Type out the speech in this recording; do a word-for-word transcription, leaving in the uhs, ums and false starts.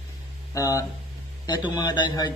Uh, etong mga diehard.